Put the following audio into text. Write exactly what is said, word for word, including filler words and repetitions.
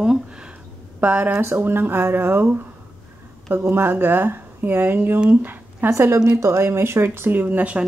Para sa unang araw, pag umaga. Yan, yung nasa loob nito ay may short sleeve na siya.